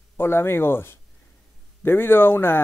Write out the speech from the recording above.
Hola amigos, debido a una